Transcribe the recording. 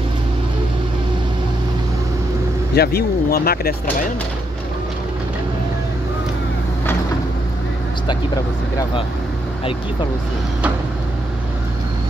Já viu uma máquina dessa trabalhando? Está aqui para você gravar. Aqui para você.